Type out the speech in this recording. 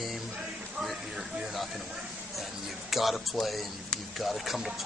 You're not going to win. And you've got to play, and you've got to come to